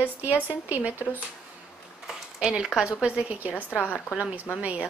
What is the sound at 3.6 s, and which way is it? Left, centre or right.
Speech, left.